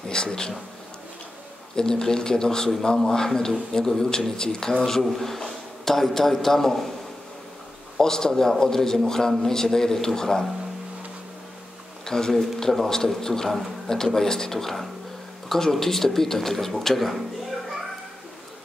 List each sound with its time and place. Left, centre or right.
0.1 s speech: left
1.8 s a man's voice: left
5.1 s a man's voice: centre
8.0 s a man's voice: centre
12.0 s a man's voice: centre